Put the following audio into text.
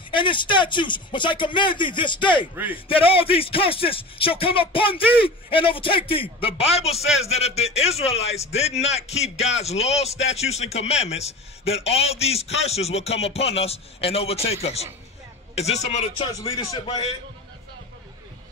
And his statutes, which I command thee this day, Read. That all these curses shall come upon thee and overtake thee. The Bible says that if the Israelites did not keep God's laws, statutes, and commandments, that all these curses will come upon us and overtake us. Is this some of the church leadership right here?